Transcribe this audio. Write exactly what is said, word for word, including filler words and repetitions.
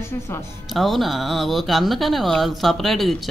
Sauce. అవునా, okay, అందుకనే వాళ్ళు సపరేట్గా ఇచ్చారు.